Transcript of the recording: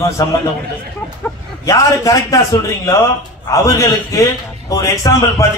சம்பந்தம் உண்டு. யாரு கரெக்டா சொல்றீங்களோ அவர்களுக்கு ஒரு எக்ஸாம்பிள்.